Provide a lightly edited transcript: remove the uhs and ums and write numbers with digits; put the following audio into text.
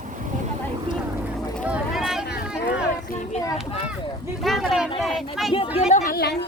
เกิดอะไรขึ้น นางแบบเลยไม่ ยืนแล้วหันหลัง